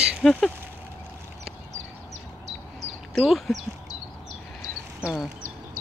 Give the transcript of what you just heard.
Du? Ah.